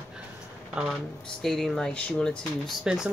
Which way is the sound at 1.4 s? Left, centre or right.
Centre.